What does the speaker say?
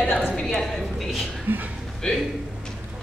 That was pretty adamant for me. Who?